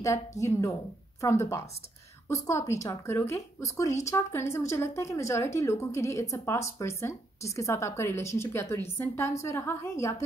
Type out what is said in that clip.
That you know from the past, उसको आप reach out करोगे। उसको रीच आउट करने से मुझे लगता है कि मेजॉरिटी लोगों के लिए it's a past person जिसके साथ आपका रिलेशनशिप या तो रिसेंट टाइम्स में रहा है या फिर।